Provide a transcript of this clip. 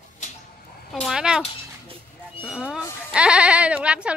Không ở đâu? Ê, Tùng Lâm sau.